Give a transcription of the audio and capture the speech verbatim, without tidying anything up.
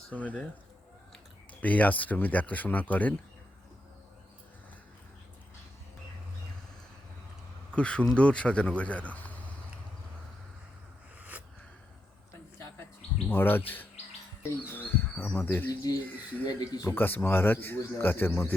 এই আশ্রমে দেখাশোনা করেন। খুব সুন্দর সাজানো গোছানো। মহারাজ আমাদের প্রকাশ মহারাজ কাচের মধ্যে।